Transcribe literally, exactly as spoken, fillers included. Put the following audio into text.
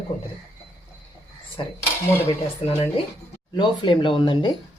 ఉంటుంది. సరే, మూత పెట్టేస్తున్నానండి. లో ఫ్లేమ్లో ఉందండి.